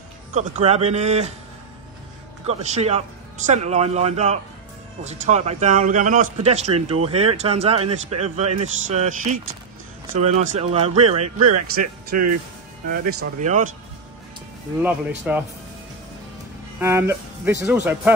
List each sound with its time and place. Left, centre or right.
0.3 s speech: right
2.4 s speech: right
11.1 s speech: right
13.2 s speech: right
14.8 s speech: centre
16.8 s speech: centre